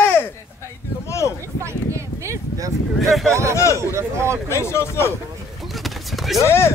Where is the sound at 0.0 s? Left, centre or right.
Left.